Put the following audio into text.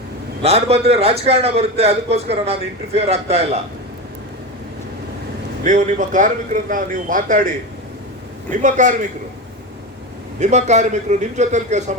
ನಾನು ಬಂದ್ರೆ ರಾಜಕಾರಣ ಬರುತ್ತೆ, ಅದಕ್ಕೋಸ್ಕರ ನಾನು ಇಂಟರ್ಫಿಯರ್ ಆಗ್ತಾ ಇಲ್ಲ. ನೀವು ನಿಮ್ಮ ಕಾರ್ಮಿಕರನ್ನ ನೀವು ಮಾತಾಡಿ, ನಿಮ್ಮ ಕಾರ್ಮಿಕರು ನಿಮ್ ಜೊತೆಲಿ ಕೆಲಸ.